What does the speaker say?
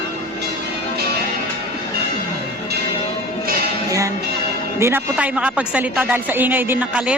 Ayan. Hindi na po tayo makapagsalita dahil sa ingay din ng kalip.